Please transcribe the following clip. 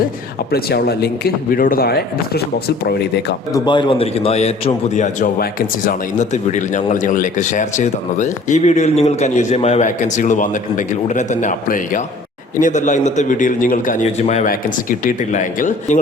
Apply ചെയ്യാനുള്ള link വീഡിയോയുടെ താഴെ ഡിസ്ക്രിപ്ഷൻ ബോക്സിൽ പ്രൊവൈഡ് ചെയ്തേക്കാം. ദുബായിൽ വന്നിരിക്കുന്ന ഏറ്റവും പുതിയ ജോബ് വാക്കൻസീസ് ആണ് ഇന്നത്തെ വീഡിയോയിൽ ഞങ്ങൾ നിങ്ങളിലേക്ക് ഷെയർ ചെയ്ത് തന്നത്. ഈ വീഡിയോയിൽ നിങ്ങൾക്ക് അനുയോജ്യമായ വാക്കൻസികൾ വന്നിട്ടുണ്ടെങ്കിൽ ഉടനെ തന്നെ അപ്ലൈ ചെയ്യുക. ഇനി അതല്ല, ഇന്നത്തെ വീഡിയോയിൽ നിങ്ങൾക്ക് അനുയോജ്യമായ വാക്കൻസി കിട്ടിയിട്ടില്ല എങ്കിൽ നിങ്ങൾ